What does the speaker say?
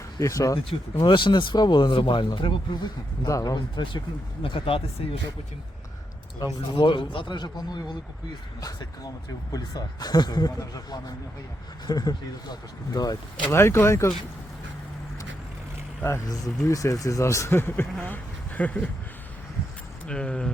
І що? Не чути. Ну ви ще не спробували нормально. Треба привикнути. Да, треба ще накататися і вже потім. Там Завтра вже планую велику поїздку на 60 кілометрів по лісах. Так що в мене вже плани на нього є. Ще їду туди трошки. Давайте. Легенько, легенько. Ах, забоюся я ці завжди.